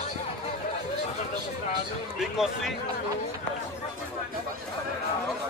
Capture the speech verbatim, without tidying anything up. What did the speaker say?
Vico C.